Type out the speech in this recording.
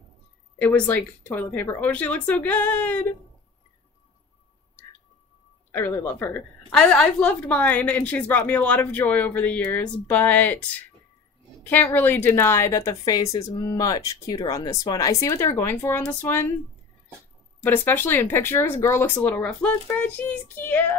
It was like toilet paper. Oh, she looks so good. I really love her. I've loved mine, and she's brought me a lot of joy over the years, but can't really deny that the face is much cuter on this one. I see what they're going for on this one, but especially in pictures, girl looks a little rough. Look, Fred, she's cute.